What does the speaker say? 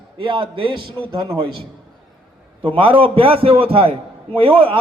એ આ દેશનું ધન હોય છે. તો મારો અભ્યાસ એવો થાય, હું એવો.